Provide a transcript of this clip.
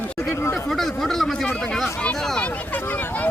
ఉంటే ఫోటోలో మంచిగా పడతాం కదా.